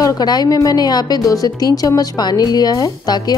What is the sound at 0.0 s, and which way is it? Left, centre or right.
Speech, left.